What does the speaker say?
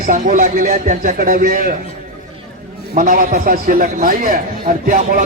सांगू लागलेले आहे, त्यांच्याकडे वेळ म्हणावा तसा शिल्लक नाहीये आणि त्यामुळं.